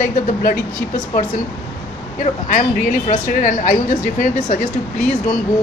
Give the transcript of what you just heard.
Like the bloody cheapest person. You know, I am really frustrated, and I will just definitely suggest you, please don't go.